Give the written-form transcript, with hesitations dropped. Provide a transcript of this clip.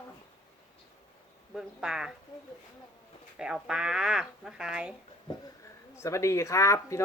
เบิ่งปลา ไปเอาปลามาขาย สวัสดีครับพี่